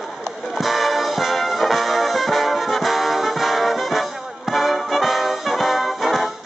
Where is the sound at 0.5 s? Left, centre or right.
Centre.